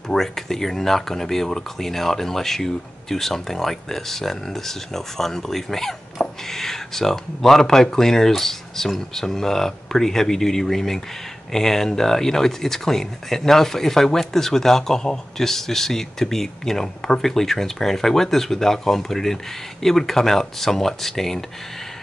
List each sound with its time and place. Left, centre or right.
0.1 s speech: centre
6.2 s a sound: left
6.5 s speech: centre